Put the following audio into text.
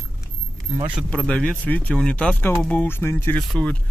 Машет продавец, видите, унитаз кого бэушный интересует.